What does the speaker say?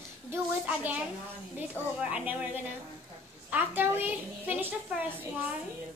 Do it again, do it over, and then we're gonna, after we finish the first one,